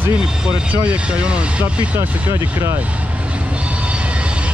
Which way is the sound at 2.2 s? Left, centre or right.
Right.